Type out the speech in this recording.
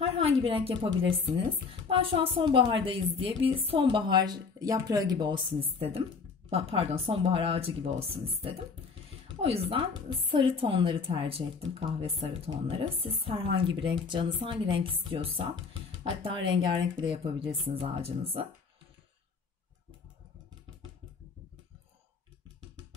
Herhangi bir renk yapabilirsiniz. Ben şu an sonbahardayız diye bir sonbahar yaprağı gibi olsun istedim. Pardon, sonbahar ağacı gibi olsun istedim. O yüzden sarı tonları tercih ettim. Kahve sarı tonları. Siz herhangi bir renk, canınız hangi renk istiyorsa, hatta rengarenk bile yapabilirsiniz ağacınızı.